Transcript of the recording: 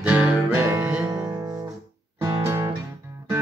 The rest.